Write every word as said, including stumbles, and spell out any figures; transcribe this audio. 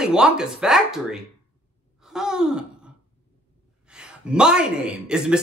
Wonka's factory? Huh. My name is Mister